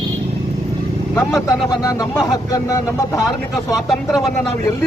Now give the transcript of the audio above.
ನಮ್ಮತನವನ್ನ, ನಮ್ಮ ಹಕ್ಕನ್ನ, ನಮ್ಮ ಧಾರ್ಮಿಕ ಸ್ವಾತಂತ್ರ್ಯವನ್ನ ನಾವು ಎಲ್ಲಿ